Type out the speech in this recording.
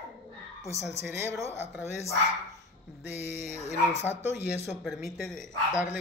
pues al cerebro a través del olfato, y eso permite darle.